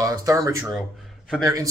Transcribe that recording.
Therma-Tru for their